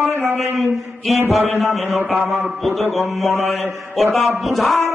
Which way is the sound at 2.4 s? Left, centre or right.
Centre.